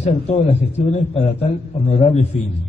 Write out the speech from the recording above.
Hacer todas las gestiones para tal honorable fin.